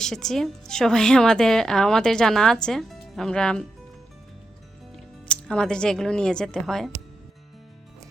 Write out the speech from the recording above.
এসেছি। সবাই আমাদের আমাদের জানা আছে, আমাদের যেগুলো নিয়ে যেতে হয়।